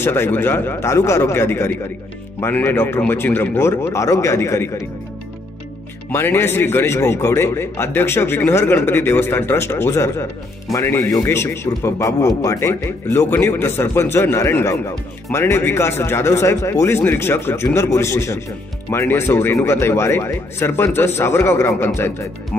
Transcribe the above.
आशाताई गुंजाळ, तालुका आरोग्य अधिकारी. माननीय डॉक्टर मच्छिंद्र भोर, आरोग्य अधिकारी. माननीय श्री गणेश भाऊ कवडे, अध्यक्ष, विघ्नहर गणपती देवस्थान ट्रस्ट, ओझर. माननीय योगेश उर्फ बाबू पाटे, लोकनियुक्त सरपंच, नारायणगाव. माननीय विकास जाधव साहेब, पोलीस निरीक्षक, जुन्नर पोलीस स्टेशन. माननीय सौ रेणुकाताई वारे, सरपंच, सावरगाव ग्रामपंचायत.